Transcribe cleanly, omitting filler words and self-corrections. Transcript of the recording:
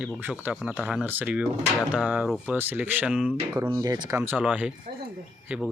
हे बघू शकतो आपण आता हा नर्सरी व्ह्यू. हे आता रोपं सिलेक्शन करून घ्यायचं काम चालू आहे. हे बघू.